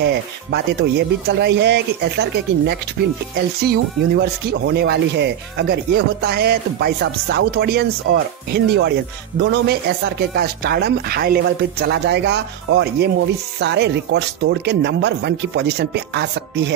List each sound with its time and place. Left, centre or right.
0.0 s speech: right